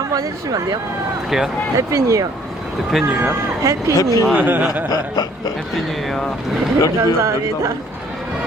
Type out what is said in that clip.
한번 해주시면 안 돼요? 어떻게요? Happy New Year. Happy New Year? Happy New Year. Happy New Year. 감사합니다.